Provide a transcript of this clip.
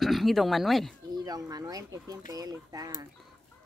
Y don Manuel. Y don Manuel, que siempre él está.